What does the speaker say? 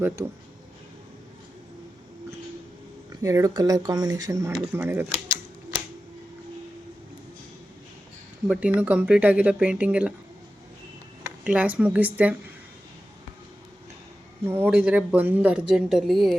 ಇವತ್ತು ಎರಡು colour combination ಮಾಡಿಬಿಟ್ಟು ಮಾಡಿರೋದು. ಬಟ್ ಇನ್ನೂ ಕಂಪ್ಲೀಟ್ ಆಗಿಲ್ಲ ಪೇಂಟಿಂಗ್ ಎಲ್ಲ. ಕ್ಲಾಸ್ ಮುಗಿಸ್ದೆ. ನೋಡಿದರೆ ಬಂದು ಅರ್ಜೆಂಟಲ್ಲಿ.